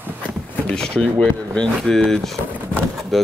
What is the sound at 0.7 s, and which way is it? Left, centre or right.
Speech, centre.